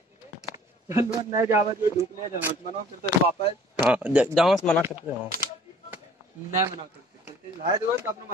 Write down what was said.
चलो नहीं जावे तो ढुकले जहाँ मना करते वापस। हाँ, जहाँ से मना करते वहाँ। नहीं मना करते चलते लाए दो तो अपना।